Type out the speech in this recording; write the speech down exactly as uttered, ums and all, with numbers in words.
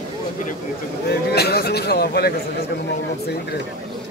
E bine să lasă ușa la vale, că să vezi că nu mai au loc să intre.